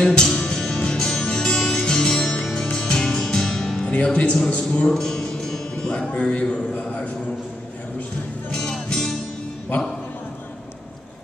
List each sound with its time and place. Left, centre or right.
0.0 s music: centre
3.8 s speech: left
4.5 s music: left
5.9 s speech: left
8.5 s music: centre